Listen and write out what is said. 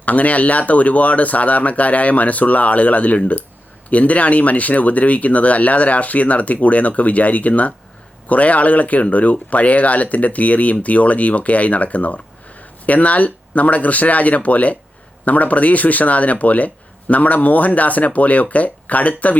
അങ്ങനെ അല്ലാത്ത ഒരുപാട് സാധാരണക്കാരായ മനസ്സുള്ള ആളുകൾ അതിലുണ്ട്. എന്തിനാണ് ഈ മനുഷ്യനെ ഉപദ്രവിക്കുന്നത്, അല്ലാതെ രാഷ്ട്രീയം നടത്തിക്കൂടെ എന്നൊക്കെ വിചാരിക്കുന്ന കുറേ ആളുകളൊക്കെ ഉണ്ട്, ഒരു പഴയ കാലത്തിന്റെ തിയറിയും തിയോളജിയും ഒക്കെ ആയി നടക്കുന്നവർ. എന്നാൽ നമ്മുടെ കൃഷ്ണരാജിനെ പോലെ, നമ്മുടെ പ്രതീഷ് വിശ്വനാഥിനെ പോലെ, നമ്മുടെ മോഹൻദാസിനെ പോലെയൊക്കെ കടുത്ത